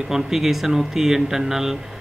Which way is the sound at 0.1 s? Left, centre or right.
Centre.